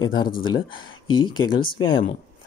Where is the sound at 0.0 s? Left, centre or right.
Centre.